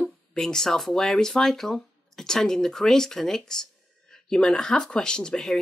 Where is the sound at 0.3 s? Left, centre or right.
Centre.